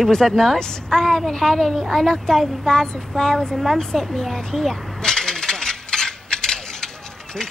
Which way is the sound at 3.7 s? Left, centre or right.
Centre.